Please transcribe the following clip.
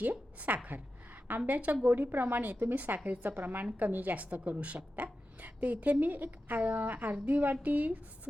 साखर. आंब्याच्या गोडीप्रमाणे तुम्ही साखरेचं प्रमाण कमी जास्त करू शकता. तर इथे मी एक अर्धी वाटी.